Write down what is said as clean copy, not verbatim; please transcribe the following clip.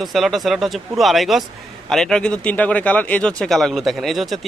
সেলোয়ারটা হচ্ছে পুরো 2.5 গজ। আর এটাও কিন্তু তিনটা করে কালার। এই যে হচ্ছে কালারগুলো দেখেন, এই যে হচ্ছে।